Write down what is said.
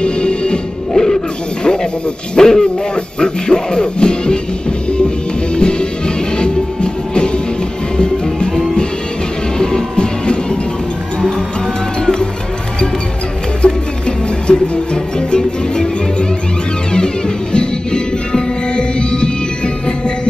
Ladies and gentlemen, it's They Might Be Giants.